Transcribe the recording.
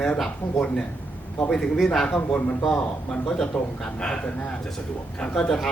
ระดับข้างบนเนี่ยพอไปถึงพิจารณาข้างบนมันก็จะตรงกันมันก็จะง่าย จะสะดวกครับ มันก็จะท